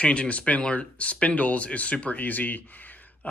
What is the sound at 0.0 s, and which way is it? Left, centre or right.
Speech, left.